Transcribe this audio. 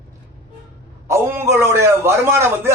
அவங்களுடைய வருமானம் வந்து